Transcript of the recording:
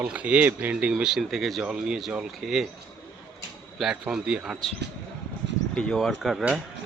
জল খেয়ে vending machine থেকে জল নিয়ে জল খেয়ে প্ল্যাটফর্ম দিয়ে হাঁটছে এই যে ওয়ার্কাররা।